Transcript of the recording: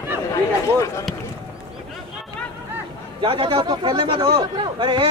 ठीक है, गुड। जा जा जा, उसको खेलने मत दो। अरे।